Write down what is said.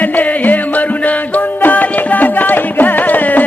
हे मरून. सुंदरी ग गाई ग.